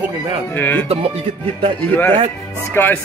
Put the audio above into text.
Talking about. Yeah. You hit that, you hit that. Sky.